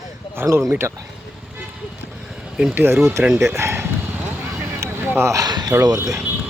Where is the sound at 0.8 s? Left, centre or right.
Right.